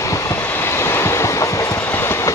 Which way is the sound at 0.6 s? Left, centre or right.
Left.